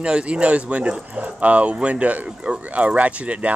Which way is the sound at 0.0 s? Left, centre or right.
Centre.